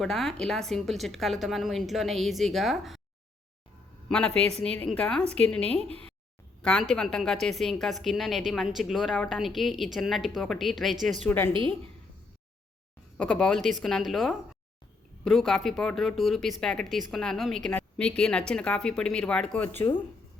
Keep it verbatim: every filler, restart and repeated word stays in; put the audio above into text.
కూడా ఇలా సింపుల్ చిట్కాలతో మనం ఇంట్లోనే ఈజీగా మన ఫేస్ని ఇంకా స్కిన్ని కాంతివంతంగా చేసి ఇంకా స్కిన్ అనేది మంచి గ్లో రావడానికి ఈ చిన్న టిప్ ఒకటి ట్రై చేసి చూడండి. ఒక బౌల్ తీసుకున్న అందులో Bru coffee powder two rupees packet తీసుకున్నాను. మీకు మీకు నచ్చిన కాఫీ పొడి మీరు వాడుకోవచ్చు.